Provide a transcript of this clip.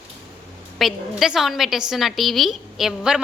పెద్ద sound పెట్టేస్తున్న TV ఎవ్వరు.